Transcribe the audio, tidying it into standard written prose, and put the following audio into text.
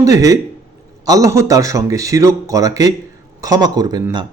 নিঃসন্দেহে আল্লাহ তার সঙ্গে শিরক করাকে ক্ষমা করবেন না।